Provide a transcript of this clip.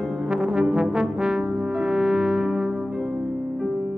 (no speech)